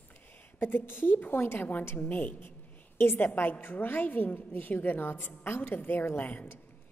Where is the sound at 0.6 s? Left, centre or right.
Left.